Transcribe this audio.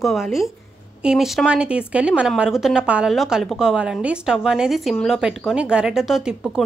ఈ మిశ్రమాన్ని తీసుకెళ్ళి మనం మరుగుతున్న పాలల్లో కలుపుకోవాలండి. స్టవ్ అనేది సిమ్లో పెట్టుకొని గరిటెతో తిప్పుకుంటూ.